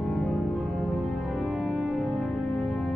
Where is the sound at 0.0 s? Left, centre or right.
Centre.